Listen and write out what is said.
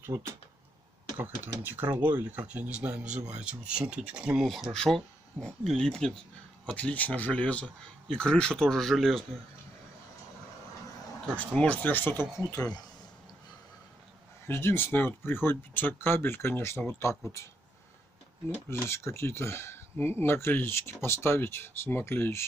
Вот, как это, антикрыло или как, я не знаю, называется. Вот смотрите, к нему хорошо липнет, отлично железо. И крыша тоже железная. Так что, может, я что-то путаю. Единственное, вот приходится кабель, конечно, вот так вот. Ну, здесь какие-то наклеечки поставить, самоклеющие.